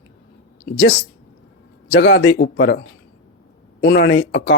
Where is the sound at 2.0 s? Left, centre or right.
Left.